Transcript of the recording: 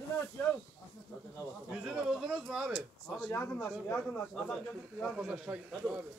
Yüzünü buldunuz mu abi? Abi yardımlaşın, yardımlaşın. Adam gözüktü, yardımlaşın.